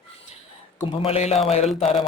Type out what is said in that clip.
കുംഭമേളയിലെ ആ വൈറൽ താരം.